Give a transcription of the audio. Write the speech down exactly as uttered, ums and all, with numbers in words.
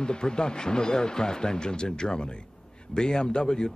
The production of aircraft engines in Germany. B M W.